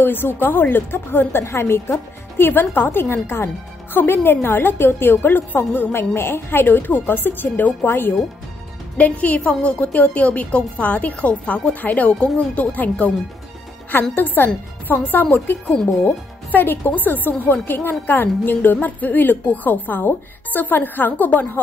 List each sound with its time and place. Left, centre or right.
0.0 s speech: left
8.9 s a woman's voice: left
14.1 s speech: left